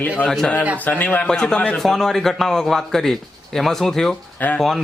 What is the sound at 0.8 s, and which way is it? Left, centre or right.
Speech, left.